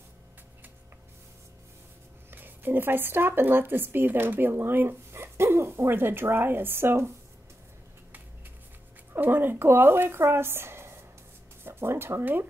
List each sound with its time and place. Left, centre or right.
2.3 s speech: right
9.1 s speech: right